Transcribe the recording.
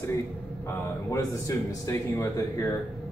And what is the student mistaking with it here?